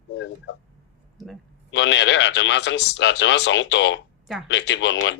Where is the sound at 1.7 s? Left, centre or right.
Left.